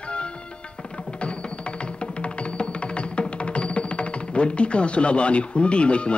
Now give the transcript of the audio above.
వడ్డీ కాసుల వాని హుండీ మహిమ.